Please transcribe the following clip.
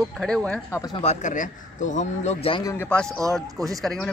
लोग खड़े हुए हैं, आपस में बात कर रहे हैं, तो हम लोग जाएंगे उनके पास और कोशिश करेंगे उन्हें।